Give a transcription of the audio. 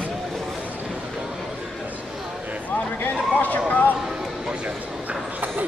Come on, regain the posture, Carl.